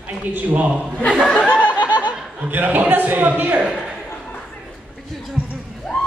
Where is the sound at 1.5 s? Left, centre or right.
Left.